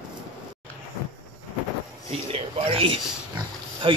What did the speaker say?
Hey there, buddy. How